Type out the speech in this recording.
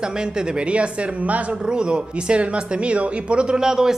Debería ser más rudo y ser el más temido, y por otro lado.